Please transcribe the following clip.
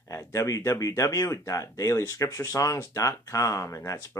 at www.dailyscripturesongs.com, and that's